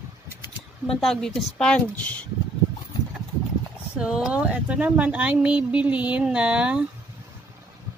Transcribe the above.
Ano tawag dito? Sponge. So, ito naman ay Maybelline na.